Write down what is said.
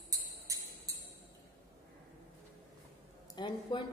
End point.